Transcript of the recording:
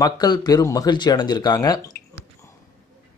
மக்கள் பெரும் மகிழ்ச்சி அடைஞ்சிருக்காங்க.